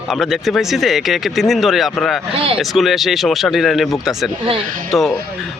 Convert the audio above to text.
আমরা দেখতে পাইছি যে একে একে 3 দিন ধরে আপনারা স্কুলে এসে এই সমস্যাটি নিয়ে ভুগতেছেন। তো।